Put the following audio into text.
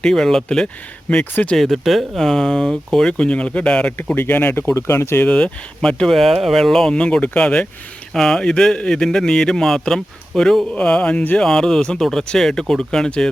വെള്ളത്തിൽ മിക്സ് ചെയ്തിട്ട് കോഴി കുഞ്ഞുങ്ങൾക്ക് ഡയറക്റ്റ് കുടിക്കാനായിട്ട് കൊടുക്കുകയാണ് ചെയ്തത്. മറ്റ് വെള്ളം ഒന്നും കൊടുക്കാതെ ഇതിൻ്റെ നീര് മാത്രം ഒരു 5-6 ദിവസം തുടർച്ചയായിട്ട് കൊടുക്കുകയാണ് ചെയ്തത്.